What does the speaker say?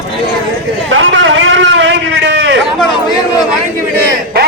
சம்பள உயர்வு வழங்கிவிடு. சம்பள உயர்வு வழங்கிவிடு.